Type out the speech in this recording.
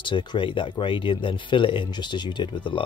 To create that gradient, then fill it in just as you did with the